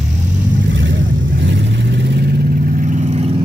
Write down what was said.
(no speech)